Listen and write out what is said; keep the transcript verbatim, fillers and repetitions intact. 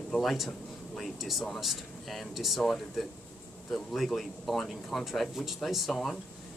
Blatantly dishonest and decided that the legally binding contract, which they signed,